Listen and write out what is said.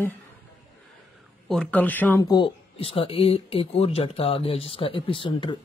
और कल शाम को इसका एक और झटका आ गया जिसका एपिसेंटर।